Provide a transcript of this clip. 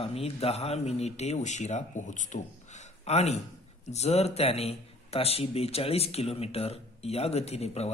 मी 10 मिनिटे उशिरा पोहोचतो आणि जर त्याने ताशी 42 किलोमीटर या गतीने प्रवास.